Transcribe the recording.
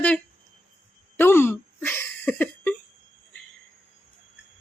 ઢુમ.